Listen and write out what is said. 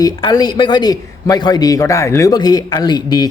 อริไม่ค่อยดี ไม่ค่อยดีก็ได้ หรือบางทีอริดี